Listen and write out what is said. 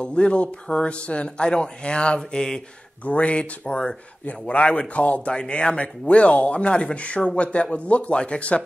Little person. I don't have a great or, what I would call dynamic will. I'm not even sure what that would look like, except